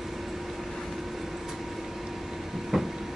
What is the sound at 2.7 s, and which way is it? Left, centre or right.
Vehicle, centre.